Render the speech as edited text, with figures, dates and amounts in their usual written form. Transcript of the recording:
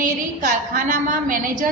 મેરી કારખાનામાં મેનેજર.